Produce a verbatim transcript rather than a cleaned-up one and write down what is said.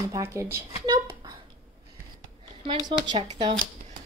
The package. Nope. Might as well check though.